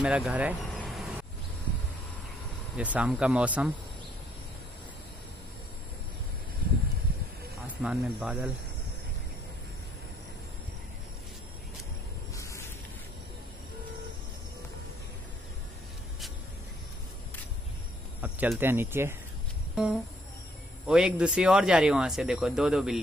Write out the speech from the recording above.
मेरा घर है। ये शाम का मौसम, आसमान में बादल। अब चलते हैं नीचे। वो एक दूसरी और जा रही है वहां से, देखो दो दो बिल्ली।